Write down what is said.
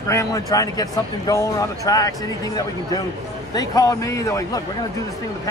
Scrambling, trying to get something going on the tracks, anything that we can do. They called me, they're like, look, we're going to do this thing with the